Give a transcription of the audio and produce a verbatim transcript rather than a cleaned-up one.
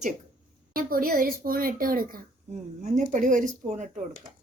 Check. പൊടി ഒരു spoon ഇട്ട് കൊടുക്കാം. ഉം, മഞ്ഞൾപ്പൊടി ഒരു സ്പൂൺ ഇട്ട് കൊടുക്കാം.